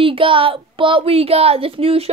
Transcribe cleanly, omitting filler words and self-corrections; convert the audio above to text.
We got this new show.